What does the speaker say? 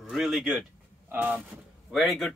Really good. Very good.